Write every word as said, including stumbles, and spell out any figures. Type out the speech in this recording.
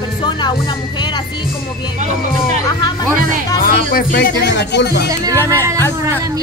Persona, una mujer así como bien, como, ajá, ah, pues Pey tiene la culpa. Dígame, alguna.